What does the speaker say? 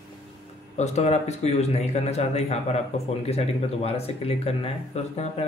दोस्तों अगर आप इसको यूज़ नहीं करना चाहते, यहाँ पर आपको फ़ोन की सेटिंग पर दोबारा से क्लिक करना है। दोस्तों यहाँ पर।